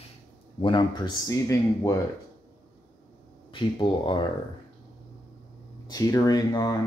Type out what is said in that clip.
When I'm perceiving what people are teetering on.